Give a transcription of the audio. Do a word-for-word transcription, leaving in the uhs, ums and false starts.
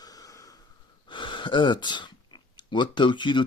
Evet. Ve tevkidu.